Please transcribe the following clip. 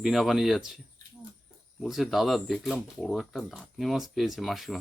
বিনা পানি যাচ্ছে, বলছে দাদা দেখলাম বড় একটা দাঁতনে মাছ পেয়েছে মাসিমা।